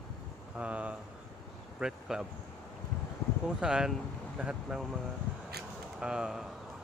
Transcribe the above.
Red Club, kung saan lahat ng mga